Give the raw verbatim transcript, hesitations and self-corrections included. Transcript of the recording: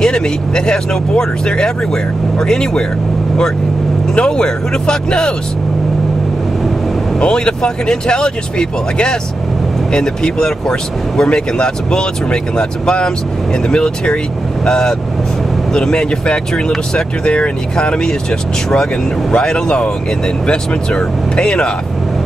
Enemy that has no borders. They're everywhere, or anywhere, or nowhere. Who the fuck knows? Only the fucking intelligence people, I guess. And the people that, of course, we're making lots of bullets, we're making lots of bombs, and the military uh, little manufacturing little sector there, and the economy is just trugging right along, and the investments are paying off.